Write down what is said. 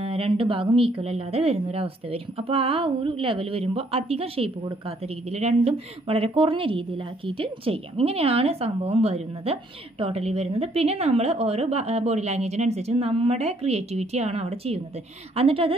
രണ്ട് ഭാഗം ഈക്വൽ അല്ലാതെ വരുന്നൊരവസ്ഥ വരും. അപ്പോൾ ആ ഒരു ലെവൽ വരുമ്പോൾ അധികം ഷേപ്പ് കൊടുക്കാത്ത രീതിയിൽ രണ്ടും വളരെ കുറഞ്ഞ രീതിയിലാക്കിയിട്ട് ചെയ്യാം. ഇങ്ങനെയാണ് സംഭവം വരുന്നത്, ടോട്ടലി വരുന്നത്. പിന്നെ നമ്മൾ ഓരോ ബോഡി ലാംഗ്വേജിനനുസരിച്ച് നമ്മുടെ ക്രിയേറ്റിവിറ്റിയാണ് അവിടെ ചെയ്യുന്നത്. എന്നിട്ടത്.